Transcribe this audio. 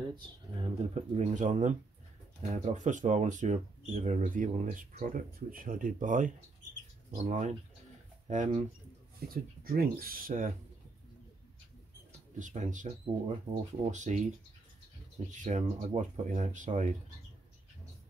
Lids. I'm going to put the rings on them. But first of all, I want to do a bit of a review on this product, which I did buy online. It's a drinks dispenser, water or seed, which I was putting outside.